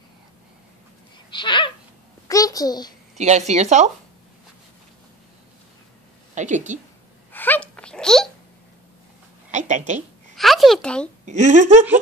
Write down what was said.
Hi, Drakey. Do you guys see yourself? Hi, Drakey. Hi, Drakey. Hi, Dante. Hi, Dante.